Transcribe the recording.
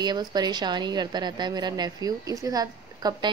है, बस परेशान ही करता रहता है मेरा नेफ्यू। इसके साथ कब टाइम।